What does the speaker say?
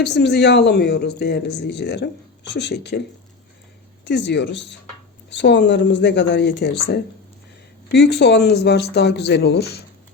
Tepsimizi yağlamıyoruz değerli izleyicilerim. Şu şekil diziyoruz. Soğanlarımız ne kadar yeterse. Büyük soğanınız varsa daha güzel olur.